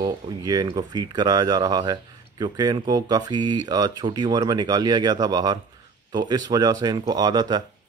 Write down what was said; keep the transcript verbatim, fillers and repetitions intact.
ये इनको फीड कराया जा रहा है क्योंकि इनको काफ़ी छोटी उम्र में निकाल लिया गया था बाहर, तो इस वजह से इनको आदत है।